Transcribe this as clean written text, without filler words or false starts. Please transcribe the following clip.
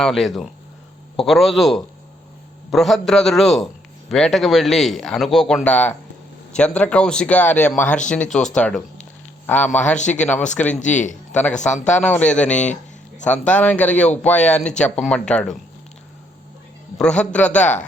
లేదు. ఒకరోజు బృహద్రథుడు వేటకు వెళ్ళి అనుకోకుండా చంద్రకౌశిక అనే మహర్షిని చూస్తాడు. ఆ మహర్షికి నమస్కరించి తనకు సంతానం లేదని, సంతానం కలిగే ఉపాయాన్ని చెప్పమంటాడు. బృహద్రథ.